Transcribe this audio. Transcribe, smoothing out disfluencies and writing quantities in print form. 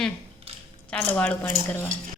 ચાલો વાળું પાણી કરવા.